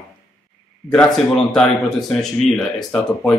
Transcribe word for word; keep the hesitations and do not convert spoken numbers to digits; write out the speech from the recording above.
Grazie ai volontari di Protezione Civile è stato poi